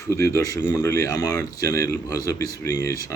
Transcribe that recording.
সুধী দর্শক মণ্ডলী, আমার channel voice of স্প্রিংয়ে।